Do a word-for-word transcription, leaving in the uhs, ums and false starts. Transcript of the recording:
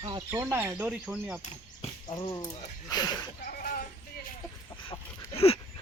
हाँ, छोड़ना है, डोरी छोड़नी है आपको।